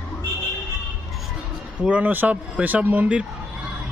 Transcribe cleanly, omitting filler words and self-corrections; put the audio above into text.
পুরানো সব এসব মন্দির।